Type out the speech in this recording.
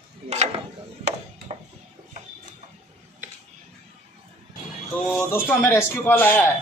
तो दोस्तों हमें रेस्क्यू कॉल आया है।